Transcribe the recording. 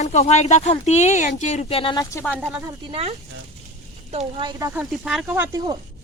आणि कव्हा एकदा खालती यांचे रुपयाना नाचचे बांधायला झालती ना, तेव्हा एकदा खालती फार कव्हा ते हो.